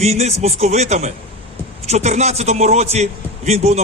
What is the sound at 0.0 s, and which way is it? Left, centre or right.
A man's voice, right.